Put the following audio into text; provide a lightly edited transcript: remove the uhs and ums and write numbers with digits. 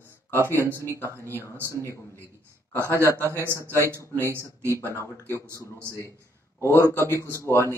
काफी अनसुनी कहानियां सुनने को मिलेगी। कहा जाता है सच्चाई छुप नहीं सकती बनावट के उसूलों से, और कभी खुशबू आ नहीं।